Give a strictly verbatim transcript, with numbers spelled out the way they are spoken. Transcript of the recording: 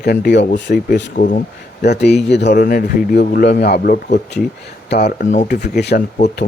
আইকনটি অবশ্যই প্রেস করুন, যাতে এই যে ধরনের ভিডিওগুলো আমি আপলোড করছি তার নোটিফিকেশান প্রথম।